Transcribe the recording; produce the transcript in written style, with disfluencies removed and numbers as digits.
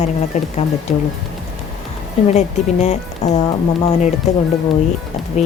കാര്യങ്ങളൊക്കെ എടുക്കാൻ പറ്റുള്ളൂ. ഇവിടെ എത്തി. പിന്നെ ഉമ്മമ്മ അവനെടുത്ത് കൊണ്ടുപോയി. അപ്പോൾ.